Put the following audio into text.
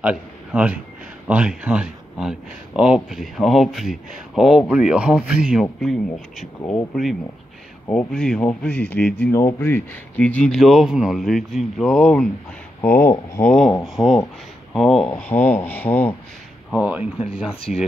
Արի, արի, արի, արի, արի, ապրի, ապրի, ապրի, ապրի, ապրի, աղջիկ, ապրի, ապրի, ապրի, լեդին ապրի, լեդին լավն ա, լեդին լավն ա, հա, հա, հա, հա, հա, հա, հա, ինքն էլ իրան սիրել։